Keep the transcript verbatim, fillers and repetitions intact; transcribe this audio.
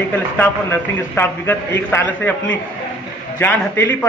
Medical staff और nursing staff विगत एक साल से अपनी जान हथेली पर।